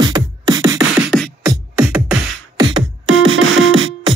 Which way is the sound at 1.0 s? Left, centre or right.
Centre.